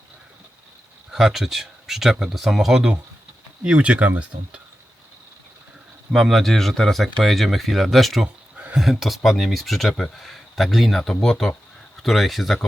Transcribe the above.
Haczyć przyczepę do samochodu i uciekamy stąd. Mam nadzieję, że teraz jak pojedziemy chwilę w deszczu, to spadnie mi z przyczepy ta glina, to błoto, w której się zakopałem.